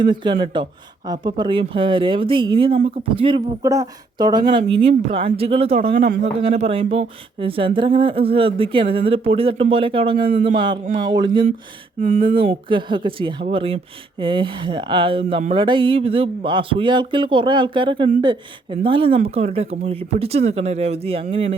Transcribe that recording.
നിൽക്കുകയാണ് കേട്ടോ. അപ്പോൾ പറയും, രേവതി ഇനി നമുക്ക് പുതിയൊരു പൂക്കട തുടങ്ങണം, ഇനിയും ബ്രാഞ്ചുകൾ തുടങ്ങണം എന്നൊക്കെ ഇങ്ങനെ പറയുമ്പോൾ ചന്ദ്ര അങ്ങനെ ശ്രദ്ധിക്കുകയാണ്. ചന്ദ്ര പൊടി തട്ടും പോലെയൊക്കെ അവിടെ അങ്ങനെ നിന്ന് ഒളിഞ്ഞ് നിന്ന് നോക്കുക ഒക്കെ ചെയ്യുക. അപ്പോൾ പറയും, നമ്മളുടെ ഈ ഇത് അസൂയാൾക്കിൽ കുറേ ആൾക്കാരൊക്കെ ഉണ്ട്, എന്നാലും നമുക്ക് അവരുടെയൊക്കെ മുന്നിൽ പിടിച്ചു നിൽക്കണം രേവതി, അങ്ങനെയാണ്.